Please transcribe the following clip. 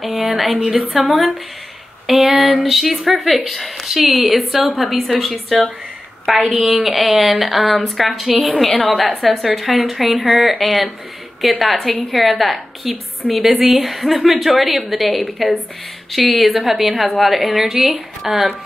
And I needed someone, and she's perfect. She is still a puppy, so she's still biting and scratching and all that stuff. So we're trying to train her and get that taken care of. That keeps me busy the majority of the day because she is a puppy and has a lot of energy.